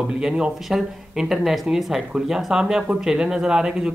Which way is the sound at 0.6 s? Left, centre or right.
Centre.